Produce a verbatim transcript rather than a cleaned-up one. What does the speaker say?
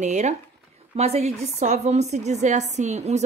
Mas ele dissolve, vamos se dizer assim, uns